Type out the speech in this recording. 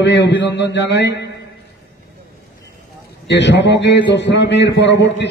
অভিনন্দন জানাই যে সবংয়ে 2রা মের পরবর্তী।